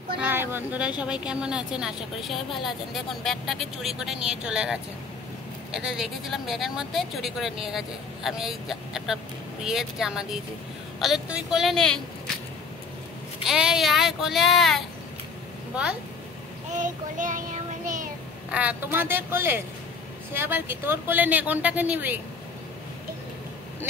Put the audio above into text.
High বন্ধুরা, সবাই কেমন আছেন? আশা করি সবাই ভালো আছেন। দেখুন, ব্যাগটাকে চুরি করে নিয়ে চলে গেছে। এদের রেখেছিলাম ব্যাগের মধ্যে, চুরি করে নিয়ে গেছে। আমি এই একটা বিয়ের জামা দিয়েছি ওদের। তুই কোলে নে, এই আয় কোলে আয়, বল। এই কোলে আয় আমাদের। তোমাদের কোলে? সে আবার কি, তোর কোলে নে, কোনটাকে নিবি?